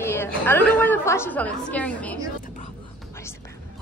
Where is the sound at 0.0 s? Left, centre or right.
Centre.